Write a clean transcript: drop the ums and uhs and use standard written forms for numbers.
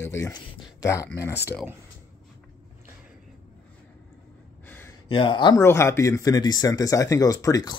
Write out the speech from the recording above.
Movie. That Manasteel. Yeah, I'm real happy Infinity sent this. I think it was pretty